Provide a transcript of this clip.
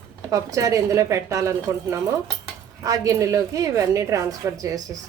పప్పుచారు ఎందులో పెట్టాలనుకుంటున్నామో ఆ గిన్నెలోకి ఇవన్నీ ట్రాన్స్ఫర్ చేసేసి.